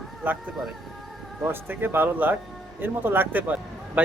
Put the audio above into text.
লাগতে পারে, 10 থেকে 12 লাখ এর মতো লাগতে পারে।